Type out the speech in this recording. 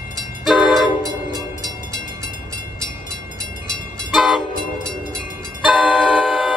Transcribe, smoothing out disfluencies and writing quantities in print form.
(no speech)